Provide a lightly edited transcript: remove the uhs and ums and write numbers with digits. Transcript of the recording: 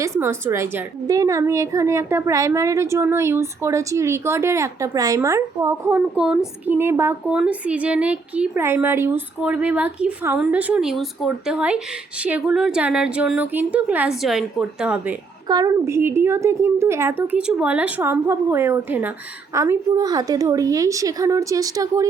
Moisturiser. দেন আমি এখানে একটা প্রাইমারের জন্য ইউজ করেছি রিকর্ডের একটা প্রাইমার। কখন কোন স্কিনে বা কোন সিজনে কি প্রাইমার ইউজ করবে বা কি ফাউন্ডেশন ইউজ করতে হয় সেগুলোর জানার জন্য কিন্তু ক্লাস জয়েন করতে হবে, কারণ ভিডিওতে কিন্তু এত কিছু বলা সম্ভব হয়ে ওঠে না। আমি পুরো হাতে ধরিয়েই শেখানোর চেষ্টা করি।